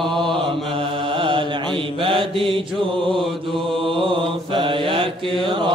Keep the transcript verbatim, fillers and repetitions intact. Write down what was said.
العباد جود فيا كرام.